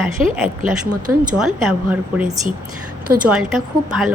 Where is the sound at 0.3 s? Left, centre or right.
Centre.